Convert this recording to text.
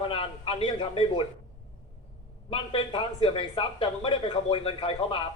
พนันอันนี้ยังทำได้บุญ มันเป็นทางเสื่อมแห่งทรัพย์แต่มึงไม่ได้ไปขโมยเงินใครเข้ามา